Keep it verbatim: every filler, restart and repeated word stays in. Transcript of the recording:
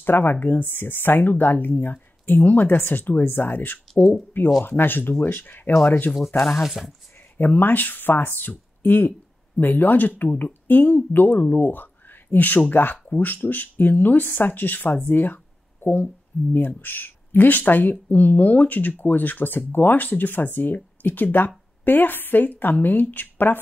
Extravagância, saindo da linha em uma dessas duas áreas, ou pior, nas duas, é hora de voltar à razão. É mais fácil e, melhor de tudo, indolor, enxugar custos e nos satisfazer com menos. Lista aí um monte de coisas que você gosta de fazer e que dá perfeitamente para